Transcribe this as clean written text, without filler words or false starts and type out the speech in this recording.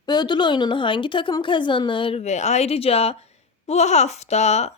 Ve ödül oyununu hangi takım kazanır ve ayrıca bu hafta